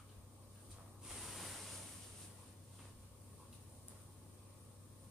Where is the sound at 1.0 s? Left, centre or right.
Centre.